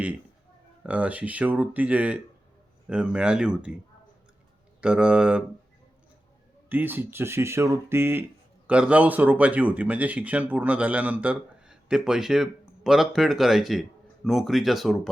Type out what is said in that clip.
शिष्यवृत्ती जे मिळाली होती, तर ती शिष्यवृत्ती कर्जाऊ स्वरूपाची होती. म्हणजे शिक्षण पूर्ण झाल्यानंतर ते पैसे परतफेड करायचे नोकरीच्या स्वरूपात.